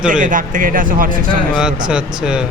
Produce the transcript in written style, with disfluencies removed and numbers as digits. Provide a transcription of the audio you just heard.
দাগ থেকে এটা আছে হট সিস্টেম। আচ্ছা আচ্ছা।